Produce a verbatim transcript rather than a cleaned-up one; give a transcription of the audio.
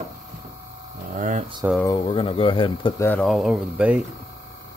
All right, so we're gonna go ahead and put that all over the bait.